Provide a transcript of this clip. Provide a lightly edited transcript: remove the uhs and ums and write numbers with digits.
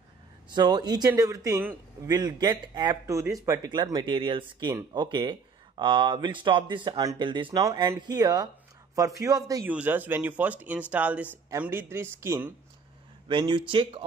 So each and everything will get app to this particular material skin. Okay, we'll stop this until this now. And here, for few of the users, when you first install this MD3 skin, when you check